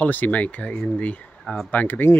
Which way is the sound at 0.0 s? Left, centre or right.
Left.